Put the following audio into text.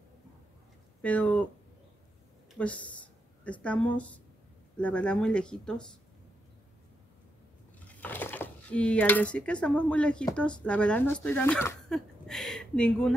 Pero pues estamos, la verdad, muy lejitos. Y al decir que estamos muy lejitos, la verdad no estoy dando ninguna.